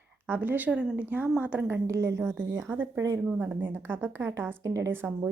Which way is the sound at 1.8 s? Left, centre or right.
Right.